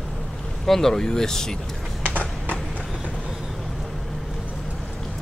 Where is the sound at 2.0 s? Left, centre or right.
Left.